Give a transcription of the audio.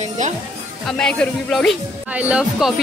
अब मैं करूँगी vlogging. I love coffee.